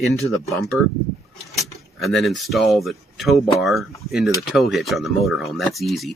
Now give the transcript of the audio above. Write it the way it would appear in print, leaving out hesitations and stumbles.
Into the bumper and then install the tow bar into the tow hitch on the motorhome. That's easy.